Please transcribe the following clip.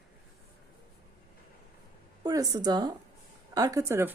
Burası da arka tarafı.